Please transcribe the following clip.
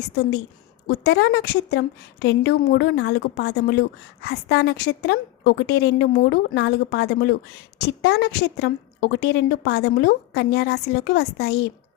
ఇస్తుంది. ఉత్తరా నక్షత్రం 2, 3, 4 పాదములు, హస్తా నక్షత్రం 1, 2, 3, 4 పాదములు, చిత్తా నక్షత్రం 1, 2 పాదములు కన్యారాశిలోకి వస్తాయి.